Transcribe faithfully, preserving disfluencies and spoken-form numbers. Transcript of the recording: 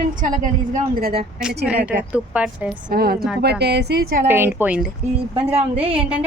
చాలా గలీజ్గా ఉంది కదా, అంటే చిరాగ్గా. తుప్పట్టేసి ఆ, తుప్పు పట్టేసి చాలా పెయింట్ పోయింది. ఇబ్బందిగా ఉంది. ఏంటంటే.